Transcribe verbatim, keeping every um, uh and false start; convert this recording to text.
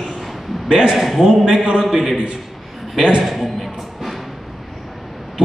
Best home maker હોય તો એ lady છે, best home maker.